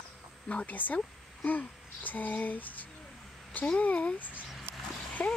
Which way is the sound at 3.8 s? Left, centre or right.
Left.